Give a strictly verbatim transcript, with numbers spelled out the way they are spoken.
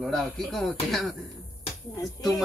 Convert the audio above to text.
Colorado. Aquí como que tu.